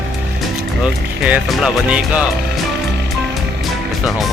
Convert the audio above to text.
โอเคสำหรับวันนี้ก็ ในส่วนของ